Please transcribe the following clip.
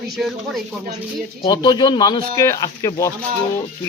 বিষয়ের উপর এই কর্মসূচি। কতজন মানুষকে আজকে বস্ত্র তুলে?